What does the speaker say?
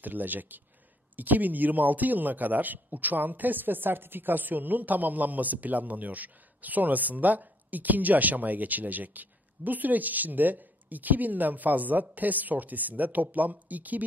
Geliştirilecek. 2026 yılına kadar uçağın test ve sertifikasyonunun tamamlanması planlanıyor. Sonrasında ikinci aşamaya geçilecek. Bu süreç içinde 2000'den fazla test sortisinde toplam 2000